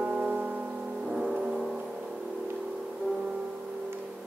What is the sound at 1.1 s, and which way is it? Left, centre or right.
Music, centre.